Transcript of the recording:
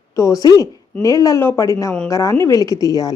తోసి నీళ్లలో పడిన ఉంగరాన్ని వెలికి తీయాలి.